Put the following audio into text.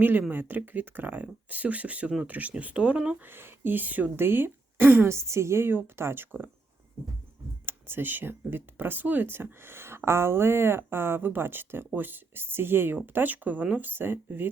Міліметрик від краю, всю-всю-всю внутрішню сторону і сюди з цією обтачкою. Це ще відпрасується, але ви бачите, ось з цією обтачкою воно все.